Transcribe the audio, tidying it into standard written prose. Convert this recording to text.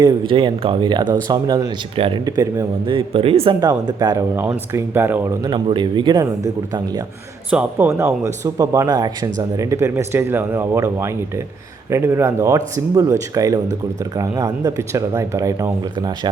Vijay and Kaveri, அதாவது சுவாமிநாதன் லட்சுமிபிரியா ரெண்டு பேருமே வந்து இப்போ ரீசெண்டாக வந்து பேர் award, on screen pair award வந்து நம்மளுடைய விகடன் வந்து கொடுத்தாங்க இல்லையா? ஸோ அப்போ வந்து அவங்க சூப்பர்பான ஆக்ஷன்ஸ், அந்த ரெண்டு பேருமே ஸ்டேஜில் வந்து அவார்டை வாங்கிட்டு ரெண்டு பேருமே அந்த ஆர்ட் சிம்பிள் வச்சு கையில் வந்து கொடுத்துருக்காங்க. அந்த பிக்சரை தான் இப்போ ரைட்டாக உங்களுக்கு நான் ஷேர்.